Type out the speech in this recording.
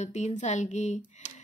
3 साल की।